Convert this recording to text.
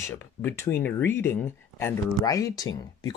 Between reading and writing.